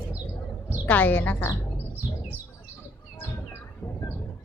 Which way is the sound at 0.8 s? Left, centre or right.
Left.